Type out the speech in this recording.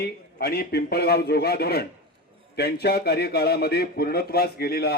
आणि पिंपळगाव जोगा धरण त्यांच्या कार्यकाळामध्ये पूर्णत्वास गेलेला.